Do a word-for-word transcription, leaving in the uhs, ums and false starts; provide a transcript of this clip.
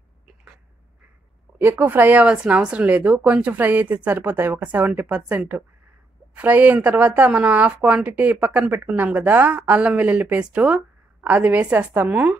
ఎక్కువ ఫ్రై అవ్వాల్సిన అవసరం లేదు, కొంచెం ఫ్రై అయితే సరిపోతాయి, ఒక seventy percent fry అయిన తర్వాత మనం హాఫ్ క్వాంటిటీ పక్కన పెట్టుకున్నాం కదా అల్లం వెల్లుల్లి పేస్టు, అది వేసేస్తాము.